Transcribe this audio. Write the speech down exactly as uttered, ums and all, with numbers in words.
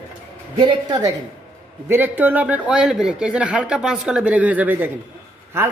ব্রেকটা দেখেন, ব্রেকটা হলো আপনার অয়েল ব্রেক, এই জন্য হালকা পাঞ্চ করলে ব্রেক হয়ে যাবে। দেখেন।